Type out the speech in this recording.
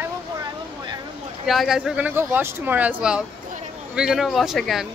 I want more, I want more, I want more. Yeah, guys, we're gonna go wash tomorrow as well. We're gonna wash again.